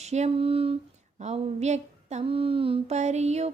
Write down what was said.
अव्यक्तं.